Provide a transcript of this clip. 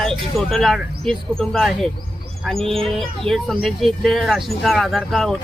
Total 30 कुटुंब आहेत आणि हे समजायचे इथले ration card, आधार कार्ड.